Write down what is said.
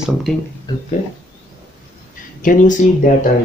Something okay. Can you see that I